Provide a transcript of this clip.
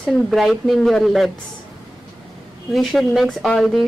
In brightening your lips. We should mix all these.